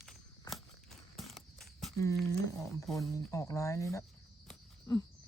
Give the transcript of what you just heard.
ออกโพนนี่ออกหลายเลยเนาะ